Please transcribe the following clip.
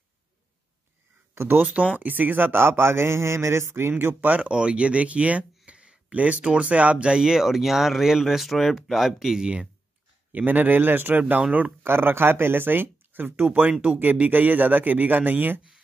तो दोस्तों इसी के साथ आप आ गए हैं मेरे स्क्रीन के ऊपर और ये देखिए प्ले स्टोर से आप जाइए और यहाँ rail restore app type कीजिए। ये मैंने rail restore app download कर रखा है पहले से ही, सिर्फ 2.2 KB का ही है, ज़्यादा KB का नहीं है।